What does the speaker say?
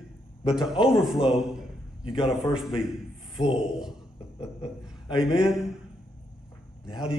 But to overflow, you got to first be full. Amen? Now, how do you